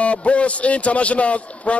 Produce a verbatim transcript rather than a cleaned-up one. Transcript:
Bose International.